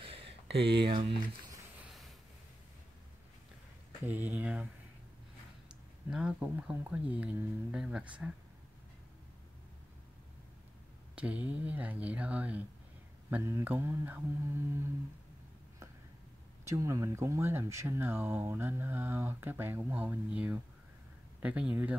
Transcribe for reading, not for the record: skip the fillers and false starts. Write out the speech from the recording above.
Thì nó cũng không có gì nên đặc sắc, chỉ là vậy thôi. Mình cũng không, chung là mình cũng mới làm channel nên các bạn ủng hộ mình nhiều để có nhiều video.